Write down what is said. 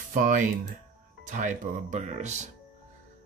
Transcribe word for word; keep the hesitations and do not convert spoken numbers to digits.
Fine type of burrs.